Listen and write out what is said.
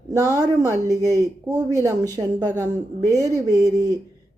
நாறு மல்லிகை, கூவிலம் செண்பகம், வேறு வேரி.